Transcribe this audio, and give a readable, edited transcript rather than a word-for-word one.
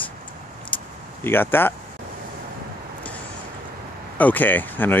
You got that? Okay, I know.